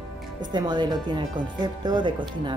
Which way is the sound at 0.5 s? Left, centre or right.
Centre.